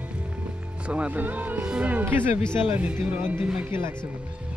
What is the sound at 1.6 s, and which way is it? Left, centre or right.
Speech, right.